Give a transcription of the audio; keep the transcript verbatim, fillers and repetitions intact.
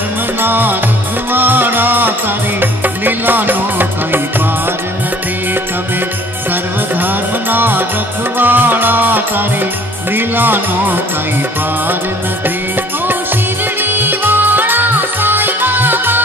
ધર્મના રખવાડા, તારી લીલાનો કઈ પાર નથી. તમે સર્વ ધર્મના રખવાડા, તારી લીલાનો કઈ પાર નથી. ઓ શિરડી વાળા સાઈ બાબા.